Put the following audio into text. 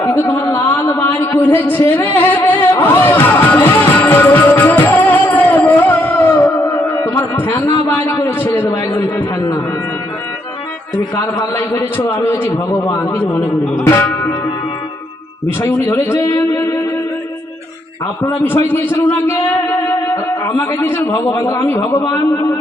কিন্তু তোমার লাল বাড়ি করে ছেড়ে দেব। তোমার ফেনা বাইর করে ছেড়ে দেবো, একদম ফেনা। তুমি কার পাল্লাই করেছো? আমি হচ্ছি ভগবান, কিছু মনে করবে না। বিষয় উনি ধরেছেন, আপনারা বিষয় দিয়েছেন ওনাকে, আর আমাকে দিয়েছেন ভগবান। আমি ভগবান।